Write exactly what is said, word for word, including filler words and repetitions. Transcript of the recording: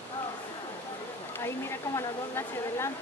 Ahí mira cómo la dobla hacia adelante.